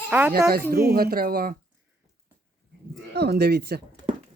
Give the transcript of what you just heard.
Якась А так ні. друга трава. Ну, вон дивіться.